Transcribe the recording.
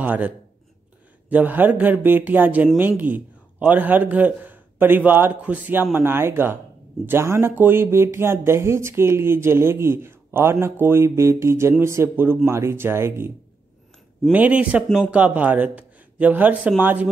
भारत, जब हर घर बेटियां जन्मेंगी और हर घर परिवार खुशियां मनाएगा, जहां न कोई बेटियां दहेज के लिए जलेगी और न कोई बेटी जन्म से पूर्व मारी जाएगी। मेरे सपनों का भारत, जब हर समाज में।